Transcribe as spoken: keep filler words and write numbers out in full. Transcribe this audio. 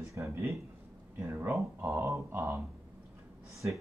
It's going to be integral of um, six.